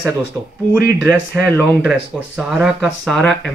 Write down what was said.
है दोस्तों, पूरी ड्रेस है, लॉन्ग ड्रेस, और सारा का सारा।